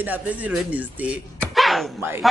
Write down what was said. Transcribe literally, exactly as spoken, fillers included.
Na person rain dey stay. Oh my.